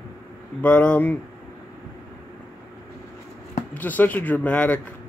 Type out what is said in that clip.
But just such a dramatic